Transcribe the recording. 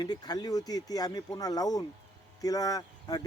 भेंडी खाल्ली होती ती आम्ही पुन्हा लावून तिला.